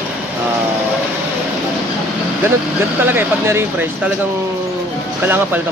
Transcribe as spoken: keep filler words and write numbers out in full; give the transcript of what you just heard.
Uh, ganun, ganun talaga eh, pag na-refresh, talagang kailangan palitan.